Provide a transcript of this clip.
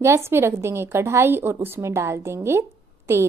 Gas पे रख देंगे कढ़ाई और उसमें डाल देंगे तेल।